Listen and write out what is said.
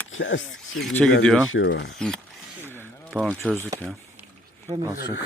Kestikçe İçe gidiyor. güzelleşiyor. Tamam, çözdük ya. Az çok.